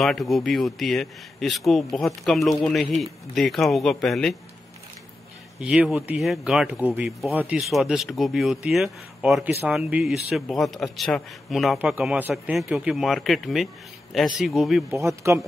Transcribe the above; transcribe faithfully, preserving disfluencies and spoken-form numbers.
गांठ गोभी होती है, इसको बहुत कम लोगों ने ही देखा होगा पहले। ये होती है गांठ गोभी, बहुत ही स्वादिष्ट गोभी होती है और किसान भी इससे बहुत अच्छा मुनाफा कमा सकते हैं, क्योंकि मार्केट में ऐसी गोभी बहुत कम।